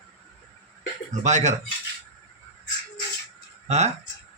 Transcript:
Bye करा. हा.